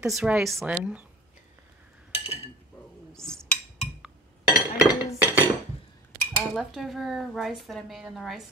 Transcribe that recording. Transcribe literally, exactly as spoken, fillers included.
This rice, Lynn. I used uh, leftover rice that I made in the rice.